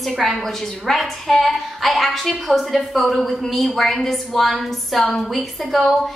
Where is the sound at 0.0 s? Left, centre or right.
Centre.